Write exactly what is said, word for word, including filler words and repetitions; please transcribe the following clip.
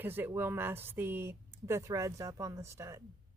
'cause it will mess the, the threads up on the stud.